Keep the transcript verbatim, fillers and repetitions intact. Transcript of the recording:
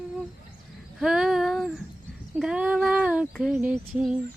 हो गावाकडची.